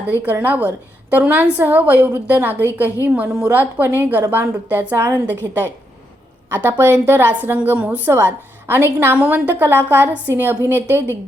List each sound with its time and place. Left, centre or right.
0.3 s a woman's voice: right
6.5 s a woman's voice: right